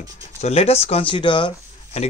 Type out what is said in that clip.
So let us consider an